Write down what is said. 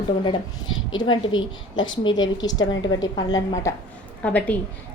ఉండడం, ఇటువంటివి లక్ష్మీదేవికి ఇష్టమైనటువంటి పనులు అన్నమాట. కాబట్టి.